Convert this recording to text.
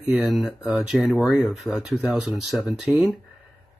In January of 2017.